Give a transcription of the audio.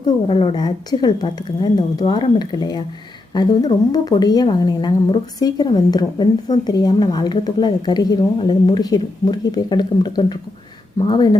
உரலோட அச்சுகள் பார்த்துக்கோங்க. இந்த துவாரம் இருக்கு இல்லையா, அது வந்து ரொம்ப பொடியாக வாங்கினீங்கன்னா முறுக்கு சீக்கிரம் வெந்துடும். வெந்ததும் தெரியாமல் நம்ம அள்ளுறதுக்குள்ளே அது கருகிரும் அல்லது முருகிரும். முருகி போய் கடுக்கு முடுக்குன்னு இருக்கும். மாவு என்ன.